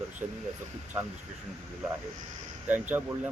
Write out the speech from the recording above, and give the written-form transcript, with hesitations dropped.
दर्शनी याचं खूप छान विश्लेषण दिलेलं आहे. त्यांच्या बोलण्या.